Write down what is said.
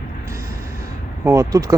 От, тут.